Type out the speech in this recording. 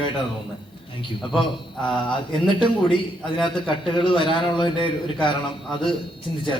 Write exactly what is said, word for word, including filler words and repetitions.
ആയിട്ടാണ് തോന്നുന്നത്. Thank you. അപ്പോൾ എന്നിട്ടും കൂടി അതിനകത്ത് കട്ടുകൾ വരാനുള്ളതിന്റെ ഒരു കാരണം അത് ചിന്തിച്ചാൽ.